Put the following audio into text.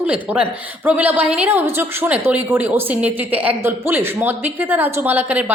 তুলে ধরেন। প্রমীলা বাহিনীরা অভিযোগ শুনে তড়িঘড়ি ওসির নেতৃত্বে একদল পুলিশ মদ বিক্রেতা রাজু মালাকারের।